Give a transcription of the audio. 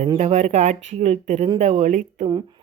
அருந்தவர் காட்சியுள் திருந்த ஒளித்தும்.